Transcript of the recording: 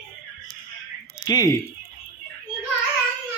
কি?